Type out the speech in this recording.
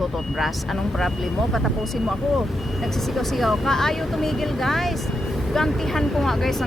Toothbrush. Anong problem mo? Patapusin mo ako. Nagsisigaw-sigaw ka. Ayaw tumigil, guys. Gantihan ko nga, guys.